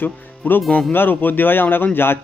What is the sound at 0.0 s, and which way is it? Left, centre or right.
Speech, left.